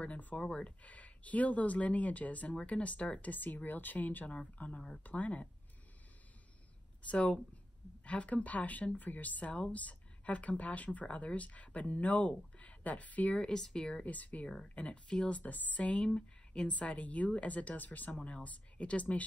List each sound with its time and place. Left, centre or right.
0.0 s speech: left
0.5 s speech: left
0.8 s speech: left
3.3 s speech: left
4.6 s speech: left
7.0 s speech: left
13.4 s speech: centre
14.0 s speech: left
14.8 s speech: left
15.4 s speech: left